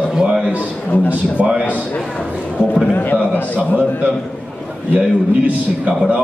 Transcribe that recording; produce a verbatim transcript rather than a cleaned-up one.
Estaduais, municipais, cumprimentar a Samanta e a Eunice Cabral.